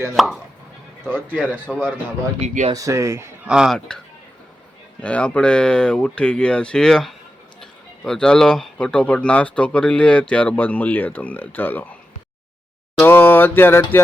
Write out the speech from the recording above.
ચેનલમાં. તો અત્યારે સવારના વાગી ગયા છે 8 ને આપણે ઉઠી ગયા છીએ. તો ચાલો, ફટોફટ નાસ્તો કરી લઈએ, ત્યારબાદ મળીએ તમને. ચાલો, તો અત્યારે.